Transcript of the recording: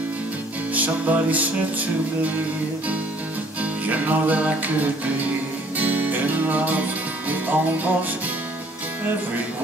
Somebody said to me, you know that I could be in love with almost everyone.